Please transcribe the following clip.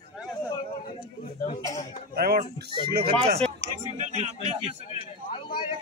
Time out.